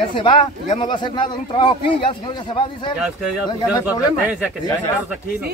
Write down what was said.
Ya se va, ya no va a hacer nada, un trabajo aquí, ya el señor ya se va, dice él. Ya ustedes ya pusieron su advertencia, que si hay carros aquí, no.